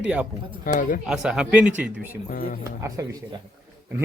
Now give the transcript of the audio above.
आपण. हा का? असा हा पेनीच्या दिवशी मग असा विषय राहतो. आणि.